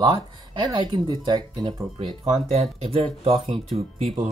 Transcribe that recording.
Lot, and I can detect inappropriate content. If they're talking to people